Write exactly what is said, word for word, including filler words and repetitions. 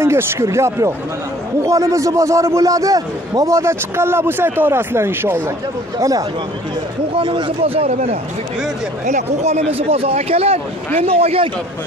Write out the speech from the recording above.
Shukur, gap yo'q. Qo'qonimizni bozori bo'ladi. Mabodo chiqqanlar bo'lsa aytaverasizlar inshaalloh. Mana Qo'qonimizni bozori mana. Mana Qo'qonimizni bozori akalar, endi olgan.